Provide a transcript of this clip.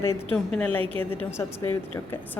ചെയ്തിട്ടും പിന്നെ ലൈക്ക് ചെയ്തിട്ടും സബ്സ്ക്രൈബ് ചെയ്തിട്ടൊക്കെ.